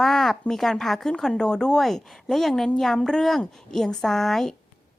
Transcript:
ว่ามีการพาขึ้นคอนโดด้วย และยังเน้นย้ำเรื่องเอียงซ้าย